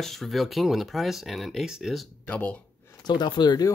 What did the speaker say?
Reveal king, win the prize, and an ace is double. So without further ado,